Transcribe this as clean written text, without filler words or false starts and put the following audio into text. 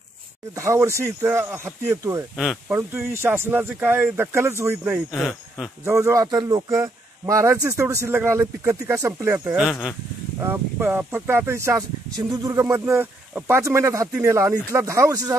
10 वर्षे इथं हत्ती येतोय, परंतु ही शासनाचे काय दखलच होत नाही इथं. जवळजवळ आता लोक मारायचेच तेवढं शिल्लक राहिले, पिकं ती काय संपले आता. फक्त आता सिंधुदुर्गमधनं 5 महिन्यात हत्ती नेला आणि इथला 10 वर्ष झालं.